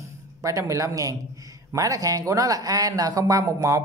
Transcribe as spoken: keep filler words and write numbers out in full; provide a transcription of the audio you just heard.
ba trăm mười lăm ngàn. Mã đặt hàng của nó là A N không ba một một.